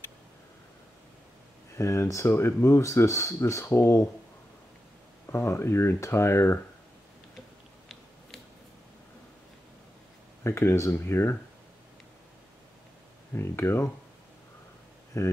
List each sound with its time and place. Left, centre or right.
1.8 s speech: left
5.3 s speech: left
10.4 s speech: left
13.3 s speech: left
15.2 s speech: left